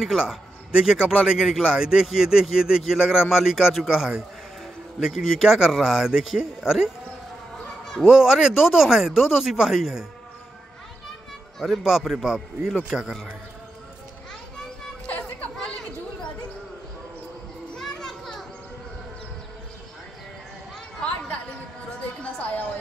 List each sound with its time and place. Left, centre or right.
0.0 s a man's voice: centre
8.0 s a man's voice: centre
11.8 s a man's voice: centre
17.7 s children playing: centre
21.0 s a sound: centre
22.2 s a sound: left